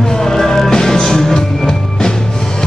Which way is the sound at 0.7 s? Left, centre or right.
Left.